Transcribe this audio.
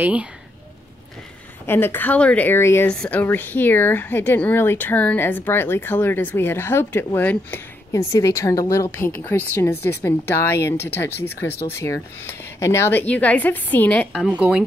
And the colored areas over here, it didn't really turn as brightly colored as we had hoped it would. You can see they turned a little pink, and Christian has just been dying to touch these crystals here. And now that you guys have seen it, I'm going